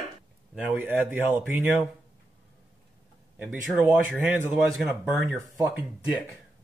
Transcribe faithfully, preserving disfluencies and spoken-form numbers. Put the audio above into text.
Now we add the jalapeno. And be sure to wash your hands, otherwise it's gonna burn your fucking dick.